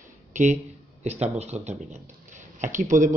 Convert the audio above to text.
Que estamos contaminando. Aquí podemos